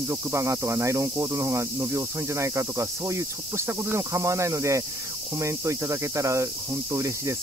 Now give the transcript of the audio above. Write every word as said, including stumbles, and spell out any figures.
属板がとかナイロンコードの方が伸び遅いんじゃないかとか、そういうちょっとしたことでも構わないので、コメントいただけたら本当嬉しいです。